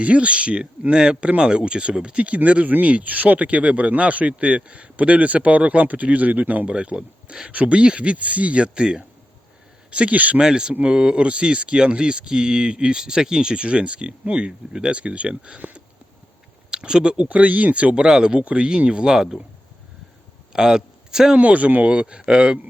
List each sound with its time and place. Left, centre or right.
0.0 s speech: right
6.7 s speech: right
9.9 s speech: right
10.4 s speech: right
17.2 s speech: right
17.9 s speech: centre
20.5 s a sound: centre
21.3 s speech: right
21.8 s speech: right